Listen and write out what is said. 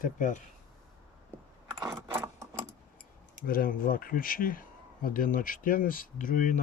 Тепер беремо два ключі, один на 14, другий на